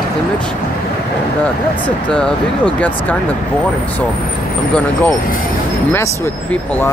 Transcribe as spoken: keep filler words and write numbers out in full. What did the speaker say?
Image. And uh, that's it. Uh, video gets kind of boring, so I'm gonna go mess with people.